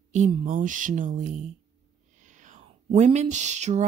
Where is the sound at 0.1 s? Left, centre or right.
Right.